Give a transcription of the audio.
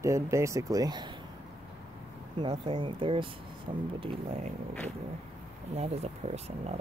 Did basically nothing. There's somebody laying over there. And that is a person, not